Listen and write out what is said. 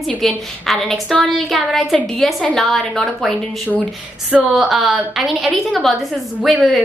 You can add an external camera. It's a DSLR and not a point and shoot. So I mean, everything about this is way, way, way,